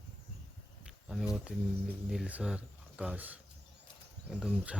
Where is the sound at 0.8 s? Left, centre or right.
Centre.